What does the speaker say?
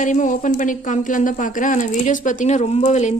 சாரியுமே ஓப்பன் பண்ணி காமிக்கலாம் தான் பார்க்குறேன். ஆனால் வீடியோஸ் பார்த்தீங்கன்னா ரொம்ப லென்த்.